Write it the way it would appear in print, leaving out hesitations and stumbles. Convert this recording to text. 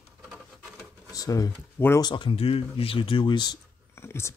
So what else I can usually do is, it's a